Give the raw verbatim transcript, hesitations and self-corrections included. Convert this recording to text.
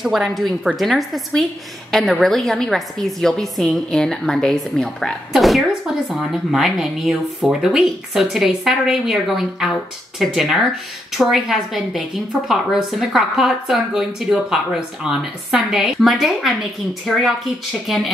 To what I'm doing for dinners this week and the really yummy recipes you'll be seeing in Monday's meal prep. So here's what is on my menu for the week. So today, Saturday, we are going out to dinner. Troy has been begging for pot roast in the crock pot, so I'm going to do a pot roast on Sunday. Monday, I'm making teriyaki chicken.